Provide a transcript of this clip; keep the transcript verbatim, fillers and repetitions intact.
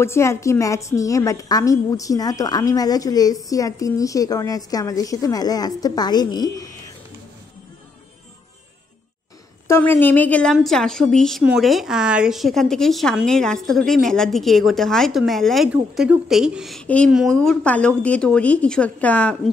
বোঝে আর কি ম্যাচ নিয়ে, বাট আমি বুঝি না। তো আমি মেলায় চলে এসেছি আর তিনি সেই কারণে আজকে আমাদের সাথে মেলায় আসতে পারেনি। তো আমরা নেমে গেলাম চারশো বিশ মোড়ে, আর সেখান থেকেই সামনের রাস্তা ধরেই মেলার দিকে এগোতে হয়। তো মেলায় ঢুকতে ঢুকতেই এই ময়ূর পালক দিয়ে তৈরি কিছু একটা।